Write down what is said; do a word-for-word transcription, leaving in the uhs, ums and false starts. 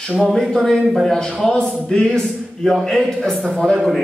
شما می‌تونین برای اشخاص this یا it استفاده کنید.